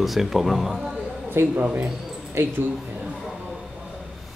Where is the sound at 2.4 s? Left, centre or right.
Right.